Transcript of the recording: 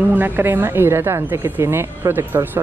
Una crema hidratante que tiene protector solar.